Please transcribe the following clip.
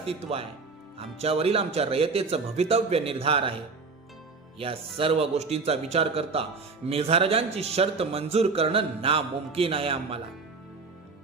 अस्तित्व आहे. आमच्यावरील आमच्या रयतेचं भवितव्य निर्धार आहे. या सर्व गोष्टींचा विचार करता मिर्झाराजांची शर्त मंजूर करणं नामुमकिन आहे आम्हाला.